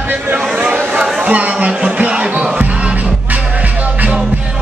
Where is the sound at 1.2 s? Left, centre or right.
Right.